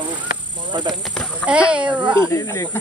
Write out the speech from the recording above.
ए।